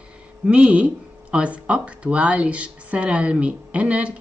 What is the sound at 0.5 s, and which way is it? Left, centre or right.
A woman's voice, right.